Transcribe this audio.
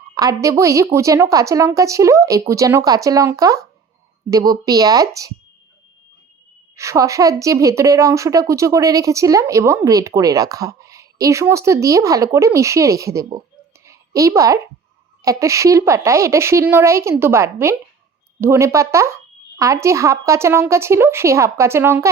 আর দেবো এই যে কুচানো কাঁচা লঙ্কা ছিল, এই কুচানো কাঁচা লঙ্কা দেবো, পেঁয়াজ, শশার যে ভেতরের অংশটা কুচো করে রেখেছিলাম এবং গ্রেট করে রাখা, এই সমস্ত দিয়ে ভালো করে মিশিয়ে রেখে দেব। এইবার একটা শিলপাটায়, এটা শিলনোড়াই কিন্তু বাটবেন, ধনে পাতা আর যে হাফ কাঁচা লঙ্কা ছিল সেই হাফ কাঁচা লঙ্কা।